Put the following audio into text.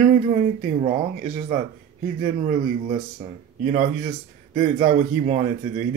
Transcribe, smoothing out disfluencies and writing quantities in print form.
Didn't really do anything wrong. It's just that he didn't really listen. You know, he just did exactly what he wanted to do. He